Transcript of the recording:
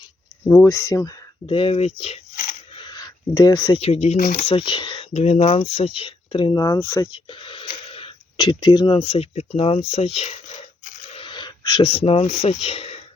8, 9, 10, 11, 12, 13, 14, 15, 16.